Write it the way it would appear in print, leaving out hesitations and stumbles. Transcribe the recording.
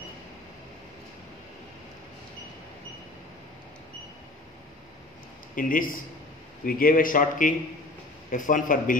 In this, we gave a short key F1 for billing.